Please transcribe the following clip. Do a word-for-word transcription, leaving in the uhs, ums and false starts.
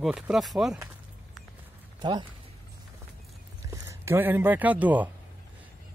Aqui pra fora, tá? Aqui é um embarcador, ó.